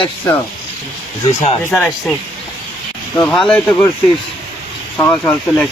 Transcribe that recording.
এসছো? জি স্যার। জি স্যার, আসছি। তো ভালোই তো করছিস, সকাল সকাল চলে।